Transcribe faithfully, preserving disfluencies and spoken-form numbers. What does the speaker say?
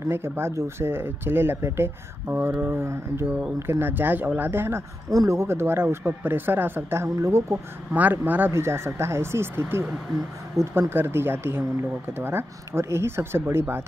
करने के बाद जो उसे चले लपेटे और जो उनके नाजायज़ औलादें हैं ना, उन लोगों के द्वारा उस पर प्रेशर आ सकता है, उन लोगों को मार मारा भी जा सकता है। ऐसी स्थिति उत्पन्न कर दी जाती है उन लोगों के द्वारा। और यही सबसे बड़ी बात।